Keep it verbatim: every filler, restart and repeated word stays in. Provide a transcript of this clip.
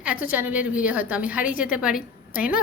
এত চ্যানেলের ভিড়ে হয়তো আমি হারিয়ে যেতে পারি, তাই না?